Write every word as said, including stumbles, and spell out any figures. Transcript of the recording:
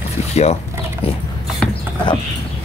สีเขียวนี่ ครับ